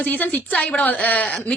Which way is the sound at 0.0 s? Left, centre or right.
Left.